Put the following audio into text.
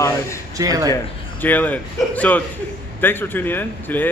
JLN. JLN. So thanks for tuning in today.